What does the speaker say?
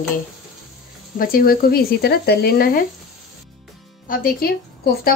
बचे हुए को भी इसी तरह तल लेना है। अब देखिए कोफ्ता